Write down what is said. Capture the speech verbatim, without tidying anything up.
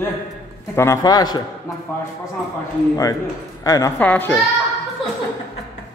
Tá na faixa? Na faixa, passa na faixa aí. É, na faixa. Não.